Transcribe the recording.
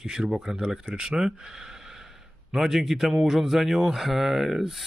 Śrubokręt elektryczny. No a dzięki temu urządzeniu